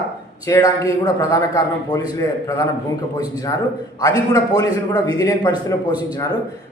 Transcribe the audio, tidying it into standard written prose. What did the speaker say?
చేయడానికి కూడా ప్రధాన కారణం పోలీసులే ప్రధాన భూమిక పోషించినారు. అది కూడా పోలీసులు కూడా విధి లేని పరిస్థితుల్లో పోషించినారు.